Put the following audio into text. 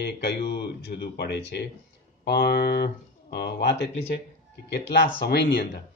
કયું જુદું પડે છે, પણ વાત એટલી છે કે કેટલા સમયની અંદર.